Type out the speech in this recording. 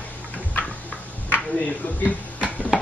Any cookie?